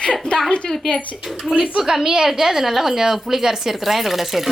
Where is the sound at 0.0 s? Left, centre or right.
Left.